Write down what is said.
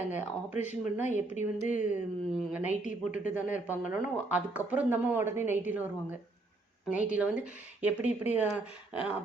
Operation பண்ணால் எப்படி வந்து நைட்டி போட்டுட்டு தானே இருப்பாங்கன்னோடனே, அதுக்கப்புறம் இந்த அம்மா உடனே நைட்டியில் வருவாங்க. நைட்டியில் வந்து எப்படி இப்படி.